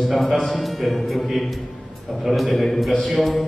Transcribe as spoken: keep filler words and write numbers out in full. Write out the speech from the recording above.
Es tan fácil, pero creo que a través de la educación.